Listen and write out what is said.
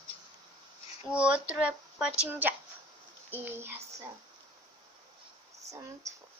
O outro é potinho de água e ração. São muito fofos.